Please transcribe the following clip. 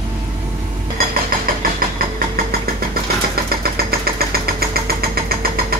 (no speech)